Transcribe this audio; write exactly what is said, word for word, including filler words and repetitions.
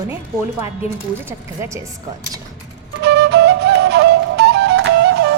పోలుపాద్యమి పూజ చక్కగా చేసుకోవచ్చు.